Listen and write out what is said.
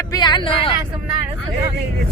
ಅನ್ನು.